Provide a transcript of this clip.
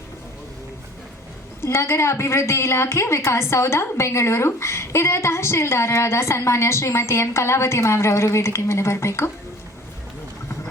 ನಗರ ಅಭಿವೃದ್ಧಿ ಇಲಾಖೆ, ವಿಕಾಸಸೌಧ, ಬೆಂಗಳೂರು, ಇದರ ತಹಶೀಲ್ದಾರರಾದ ಸನ್ಮಾನ್ಯ ಶ್ರೀಮತಿ ಎಂ ಕಲಾವತಿ ಮ್ಯಾಮ್ ರವರು ವೇದಿಕೆ ಮೇಲೆ ಬರಬೇಕು.